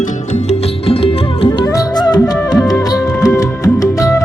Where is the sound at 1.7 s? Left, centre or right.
Left.